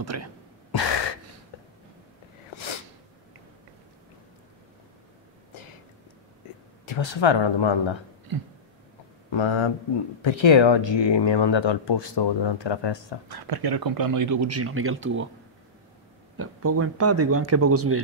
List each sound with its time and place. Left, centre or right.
0.1 s speech: right
0.7 s gasp: left
6.9 s speech: left
8.3 s speech: right
9.3 s speech: left
13.3 s speech: right
16.3 s speech: right